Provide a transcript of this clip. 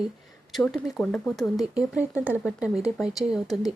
చోటు మీకు ఉండబోతుంది. ఏ ప్రయత్నం తలపెట్టినా మీదే పైచేయి అవుతుంది.